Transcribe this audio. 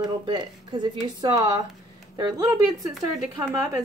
Little bit, because if you saw, there are little bits that started to come up as